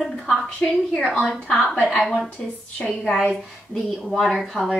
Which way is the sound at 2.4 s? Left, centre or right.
Centre.